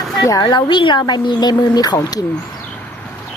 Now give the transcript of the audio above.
เดี๋ยวเราวิ่งเราไปมีในมือมีของกิน